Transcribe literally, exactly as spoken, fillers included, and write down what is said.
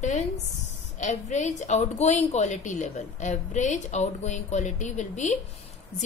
Average outgoing quality level, average outgoing quality will be.